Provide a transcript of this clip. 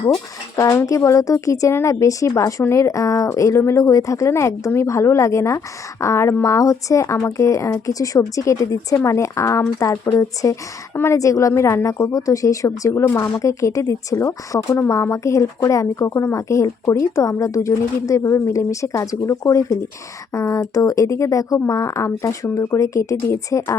কারণ কি বলতো, কিচেনে না বেশি বাসনের এলোমেলো হয়ে থাকলে না একদমই ভালো লাগে না। আর মা হচ্ছে আমাকে কিছু সবজি কেটে দিচ্ছে, মানে আম, তারপরে হচ্ছে মানে যেগুলো আমি রান্না করব, তো সেই সবজিগুলো মা আমাকে কেটে দিচ্ছিল। কখনো মা আমাকে হেল্প করে, আমি কখনো মাকে হেল্প করি, তো আমরা দুজনেই কিন্তু এভাবে মিলেমিশে কাজগুলো করে ফেলি। তো এদিকে দেখো মা আমটা সুন্দর করে কেটে দিয়েছে।